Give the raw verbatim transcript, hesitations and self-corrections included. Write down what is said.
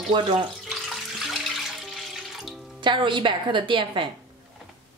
锅中，加入一百克的淀粉。